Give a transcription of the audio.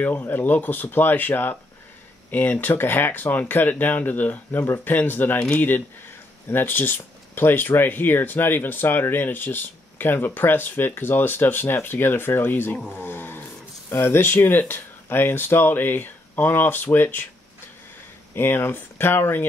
At a local supply shop and took a hacksaw and cut it down to the number of pins that I needed, and that's just placed right here. It's not even soldered in, it's just kind of a press fit because all this stuff snaps together fairly easy. This unit, I installed a on-off switch, and I'm powering